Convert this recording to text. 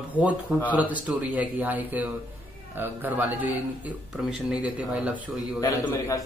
बहुत खूबसूरत स्टोरी है कि यहाँ एक घर वाले जो ये परमिशन नहीं देते भाई लव स्टोरी वगैरह। तो मेरे ख्याल।